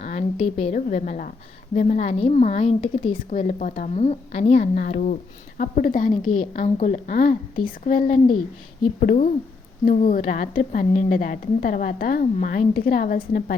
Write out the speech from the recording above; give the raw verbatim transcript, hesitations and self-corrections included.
Aunty పేరు విమల, విమలాని మా ఇంటికి తీసుకువెళ్ళిపోతాము అని అన్నారు. అప్పుడు దానికి అంకుల్, తీసుకువెళ్ళండి, ఇప్పుడు నువ్వు రాత్రి పన్నెండు దాటిన తర్వాత మా ఇంటికి రావాల్సిన పని.